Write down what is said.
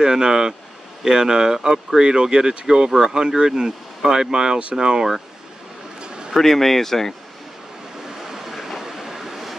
And a upgrade will get it to go over 105 miles an hour. Pretty amazing.